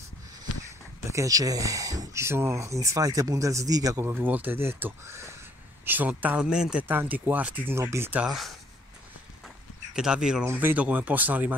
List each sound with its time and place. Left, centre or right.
0.7 s speech: centre
9.9 s speech: centre